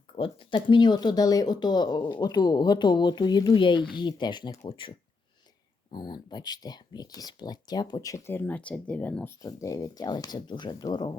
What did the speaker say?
От так мені ото дали оту готову оту їду, я її теж не хочу. От, бачите, якісь плаття по 14,99, але це дуже дорого.